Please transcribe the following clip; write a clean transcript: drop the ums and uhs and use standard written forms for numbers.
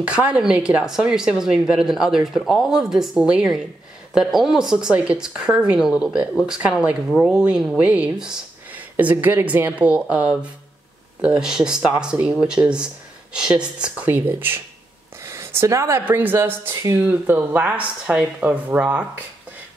Kind of make it out. Some of your samples may be better than others, but all of this layering that almost looks like it's curving a little bit, looks kind of like rolling waves, is a good example of the schistosity, which is schist's cleavage. So now that brings us to the last type of rock.